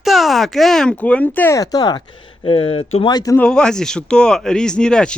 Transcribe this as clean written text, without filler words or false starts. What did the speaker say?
Так, М-ку, МТ, так. То майте на увазі, що то різні речі.